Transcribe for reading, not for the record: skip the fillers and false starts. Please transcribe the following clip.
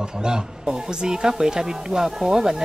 Okuziika kwetabiddwako.